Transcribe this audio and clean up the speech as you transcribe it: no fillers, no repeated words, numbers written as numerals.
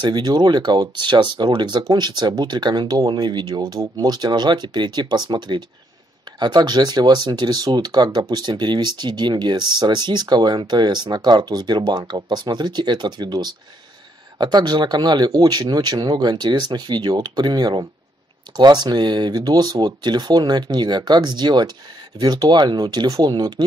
Видеоролика, вот сейчас ролик закончится, будут рекомендованные видео. Вот вы можете нажать и перейти посмотреть. А также, если вас интересует, как, допустим, перевести деньги с российского МТС на карту Сбербанка, вот посмотрите этот видос. А также на канале очень-очень много интересных видео. Вот, к примеру, классный видос, вот телефонная книга. Как сделать виртуальную телефонную книгу.